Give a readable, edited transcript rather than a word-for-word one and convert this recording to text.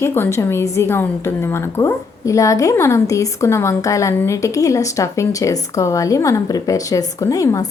కొంచెం ఈజీగా ఉంటుంది మనకు. ఇలాగే మనం తీసుకున్న వంకాయలన్నిటికీ ఇలా స్టఫింగ్ చేసుకోవాలి మనం ప్రిపేర్ చేసుకున్న ఈ.